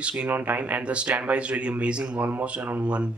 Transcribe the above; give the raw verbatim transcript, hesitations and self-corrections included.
Screen on time, and the standby is really amazing, almost around one.